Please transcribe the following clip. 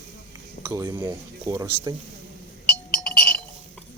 Клеймо Коростень.